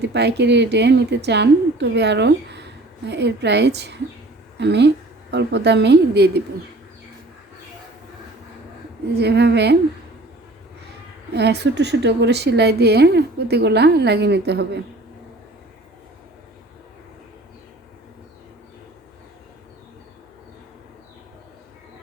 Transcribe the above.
পাইকারি রেটে নিতে চান তবে আরও এর প্রাইস আমি অল্প দামেই দিয়ে দিব। যেভাবে ছোটো ছোটো করে সেলাই দিয়ে পুঁতিগুলা লাগিয়ে নিতে হবে।